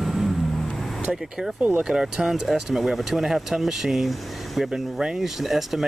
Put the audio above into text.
Take a careful look at our tons estimate. We have a 2.5 ton machine. We have been ranged and estimated.